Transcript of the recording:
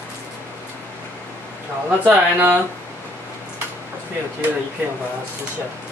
好，那再来呢，这边有贴了一片，我把它撕下来。